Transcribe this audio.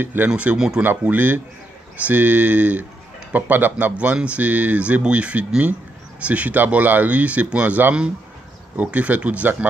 Lè nou se moto n ap woule, se papadap n ap vann, se ze bouyi fig mi, se chita bò lari, se pran zam, ok, fè tout zak.